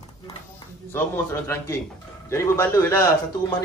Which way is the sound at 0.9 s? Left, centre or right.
Centre.